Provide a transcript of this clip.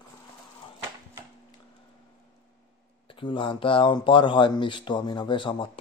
Kyllähän tää on parhaimmistoa, minä Vesa-Matti.